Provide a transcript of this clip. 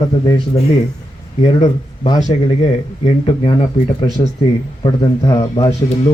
ಭಾರತ ದೇಶದಲ್ಲಿ ಎರಡು ಭಾಷೆಗಳಿಗೆ 8 ಜ್ಞಾನಪೀಠ ಪ್ರಶಸ್ತಿ ಪಡೆದಂತಹ ಭಾಷೆದಲ್ಲೂ.